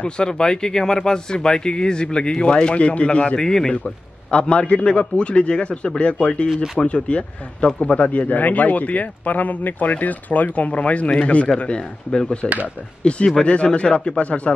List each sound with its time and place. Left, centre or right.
0.0 s speech: left
3.3 s a man's voice: centre
3.7 s speech: left
6.5 s speech: centre
6.8 s speech: left
8.0 s speech: left
12.1 s speech: centre; by 14.5 s left